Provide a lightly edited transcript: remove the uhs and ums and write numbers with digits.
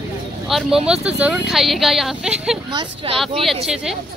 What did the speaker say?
और मोमोज तो ज़रूर खाइएगा यहाँ पे, काफ़ी अच्छे थे।